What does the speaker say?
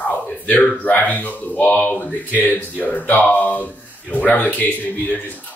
If they're driving you up the wall with the kids, the other dog, you know, whatever the case may be, they're just